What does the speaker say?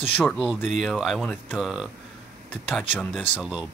It's a short little video. I wanted to touch on this a little.